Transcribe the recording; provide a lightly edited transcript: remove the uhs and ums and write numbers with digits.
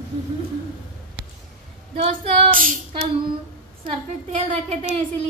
दोस्तों कल सर पे तेल रखे थे इसीलिए।